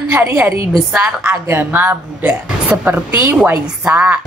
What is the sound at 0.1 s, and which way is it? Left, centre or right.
A woman's voice, right.